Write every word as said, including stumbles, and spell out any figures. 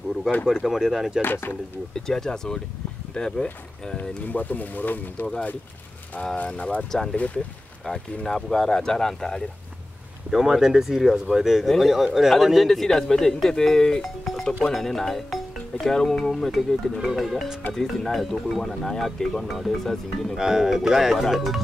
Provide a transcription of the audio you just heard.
Urugari kwari kama rieta ni chacha sende juu. Echiacha asore. Ntebe eh, nimbwate omomura ominto iga aria, ah, nabo achandegete, gaki nabwo arache arantarera. Yo matende serious by the way. Ate ntende serious by the way, ntete tokonyane naye. Ekero momomete ekenyoro iga iga, at least naye tokoigwana naye ake igo nore saa zingine. Ah, tiga ya.